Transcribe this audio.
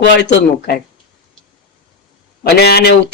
હોય તો જ મુકાય. અને આને.